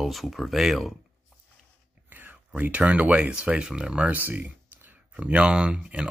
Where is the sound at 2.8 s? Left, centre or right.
Right.